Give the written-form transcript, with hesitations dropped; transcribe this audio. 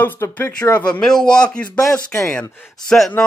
Post a picture of a Milwaukee's Best can sitting